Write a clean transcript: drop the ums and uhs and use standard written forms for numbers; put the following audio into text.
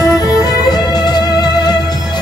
(no speech)